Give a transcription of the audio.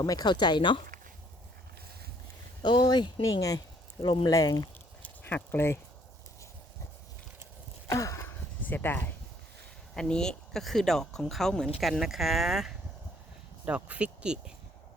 ไม่เข้าใจเนาะ โอ้ย นี่ไง ลมแรง หักเลย เสียดาย อันนี้ก็คือดอกของเขาเหมือนกันนะคะ ดอกฟิกกิ